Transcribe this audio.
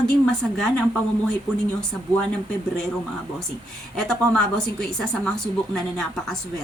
Maging masagana ang pamumuhay po ninyo sa buwan ng Pebrero, mga bossing. Ito po, mga bossing ko, isa sa mga subok na napakaswerte.